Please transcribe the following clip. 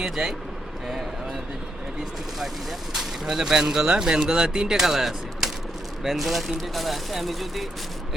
যাই আমাদের ডিস্ট্রিক্ট পার্টিরা। এটা হলো ব্যানগলা। ব্যানগলা তিনটে কালার আছে, ব্যানগলা তিনটে কালার আছে। আমি যদি